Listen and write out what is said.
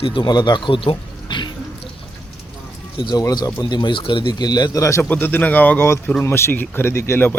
ती तुम्हाला दाखवतो. ते जवळच आपण ती म्हैस खरेदी केली आहे. तर अशा पद्धतीनं गावागावात फिरून म्हशी खरेदी केल्या पाहिजे.